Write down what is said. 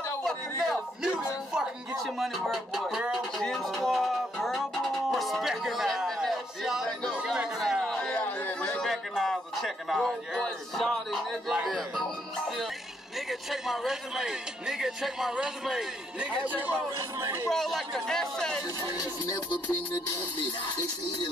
Fucking enough music, fucking get your money, Burl Boy. Burl Gym Squad, Burl Boy. Respect recognize. Recognize or check. Boy, shawty, nigga. Like that. Nigga, check my resume. Nigga, check my resume. Nigga, check my resume. We roll like the essay. Never been a dummy. They say.